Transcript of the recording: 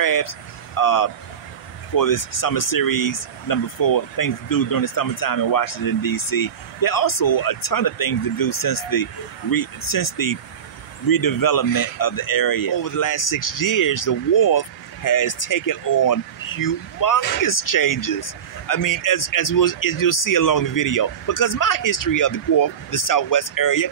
Crabs for this summer series number 4, things to do during the summertime in Washington, D.C. There are also a ton of things to do since the redevelopment of the area. Over the last 6 years, the Wharf has taken on humongous changes. I mean, as you'll see along the video, because my history of the Wharf, the Southwest area,